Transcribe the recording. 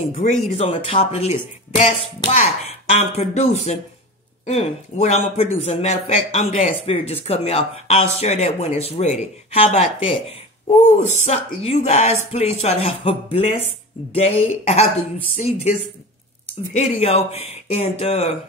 And greed is on the top of the list. That's why I'm producing what I'm going to produce. As a matter of fact, I'm glad Spirit just cut me off. I'll share that when it's ready. How about that? Ooh, so, you guys, please try to have a blessed day after you see this video. And